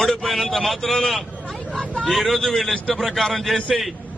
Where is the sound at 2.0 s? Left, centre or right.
Centre.